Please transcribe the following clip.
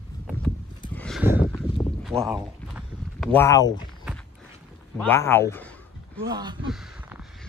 Wow. Wow. Wow. Wow.